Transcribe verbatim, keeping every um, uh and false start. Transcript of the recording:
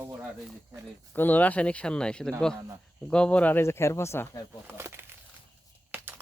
গোবর আর এই যে খ্যারের। কোনো রাসায়নিক সার নাই, শুধু গ- না, না, না, গোবর আর এই যে খ্যার পচা। খ্যার পচা।